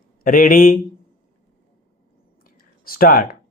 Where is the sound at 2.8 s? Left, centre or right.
Left.